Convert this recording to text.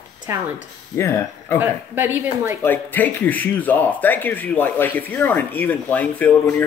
Talent. Yeah. Okay. But even like take your shoes off. That gives you like if you're on an even playing field when you're